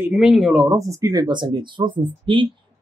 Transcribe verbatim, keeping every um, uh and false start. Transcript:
Remaining எவ்வளோ வரும்? Fifty five percentage. So fifty.